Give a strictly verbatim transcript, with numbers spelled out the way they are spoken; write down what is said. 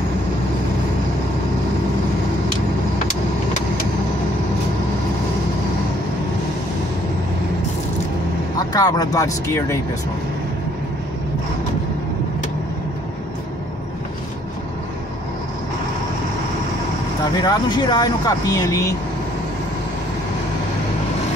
A cabra do lado esquerdo aí, pessoal. Tá virado um girai no capim ali, hein?